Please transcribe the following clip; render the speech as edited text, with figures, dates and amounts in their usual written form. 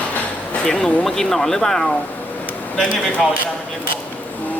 เสียงหนูมากินหนอนหรือเปล่า ได้นี่ไปเขาใช่ไหมไม่เขา